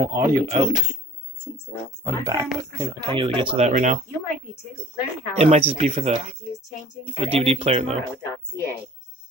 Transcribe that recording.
Audio out on the back. I can't really get to that right now. You might be too. Learn how It might just be for the DVD player though.